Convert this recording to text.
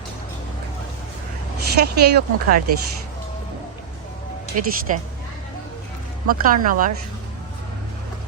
Şehriye yok mu kardeş? Erişte. Makarna var.